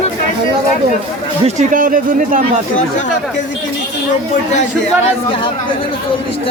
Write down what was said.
বৃষ্টির কারণে জন্য দাম বাড়ছে। হাফ কেজি কিনেছি 90 টাকা, আজকে হাফ কেজি 40।